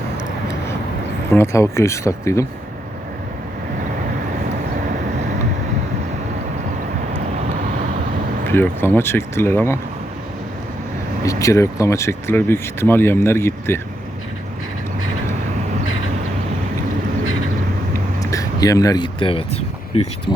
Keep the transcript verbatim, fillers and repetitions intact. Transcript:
Buna tavuk göğsü taktıydım. Bir yoklama çektiler ama ilk kere yoklama çektiler. Büyük ihtimal yemler gitti. Yemler gitti, evet. Büyük ihtimal.